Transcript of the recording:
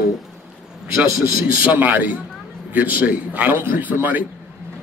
Just to see somebody get saved. I don't preach for money.